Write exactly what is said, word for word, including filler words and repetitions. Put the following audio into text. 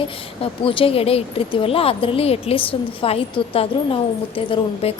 ಪೂಜೆಗೆ ಎಡೆ ಇಟ್ಟಿರ್ತೀವಲ್ಲ, ಅದರಲ್ಲಿ ಅಟ್ಲೀಸ್ಟ್ ಒಂದು ಫೈವ್ ತುತ್ತಾದರೂ ನಾವು ಮುತ್ತೈದೆಯರು ಉಣ್ಬೇಕು.